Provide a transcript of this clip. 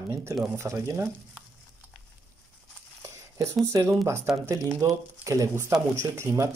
Lo vamos a rellenar. Es un sedum bastante lindo que le gusta mucho el clima.